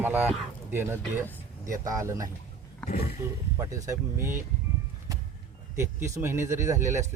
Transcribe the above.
मला देणं देता आलं नाही. परंतु पाटील साहेब, मी 33 महिने जरी झालेले असले.